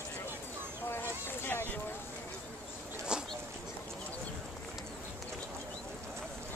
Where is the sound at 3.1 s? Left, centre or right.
Centre.